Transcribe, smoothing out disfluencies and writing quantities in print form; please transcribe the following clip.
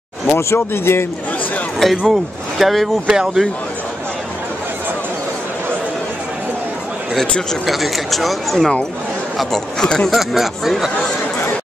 Bonjour Didier. Et vous, qu'avez-vous perdu? Vous êtes sûr que j'ai perdu quelque chose? Non. Ah bon. Merci.